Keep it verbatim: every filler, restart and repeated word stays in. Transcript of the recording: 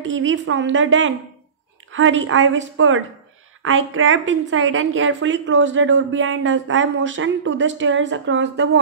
T V from the den. "Hurry," I whispered. I crept inside and carefully closed the door behind us. I motioned to the stairs across the wall.